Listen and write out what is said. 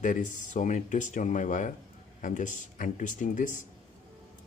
There is so many twists on my wire. I'm just untwisting this.